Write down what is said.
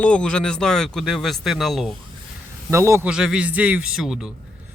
Налог уже не знають, куди ввести налог. Налог уже везде і всюду.